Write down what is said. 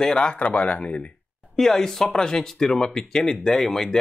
Terá trabalhar nele. E aí, só para a gente ter uma pequena ideia, uma ideia